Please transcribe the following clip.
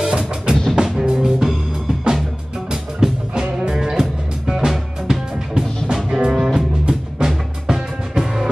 (no speech)